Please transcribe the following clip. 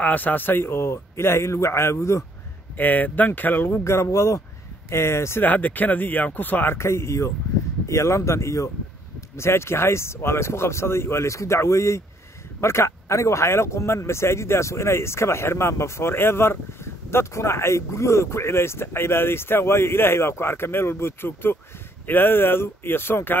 Aasaasay oo Ilaahay in lagu caabudo, dan kale lagu garab wado, sida hadda Canada iyo aan ku soo arkay iyo London iyo masaajidkii Hays, waa la isku qabsaday, waa la isku dacweeyey. Marka aniga waxaa ila quman masaajidaasu inay iskaba xirmaanba forever, dadkuna ay guryahooda ku cibaadaystaan, waayo Ilaahay baa ku arka meel walbood joogto cibaadadaadu iyo soonkaa.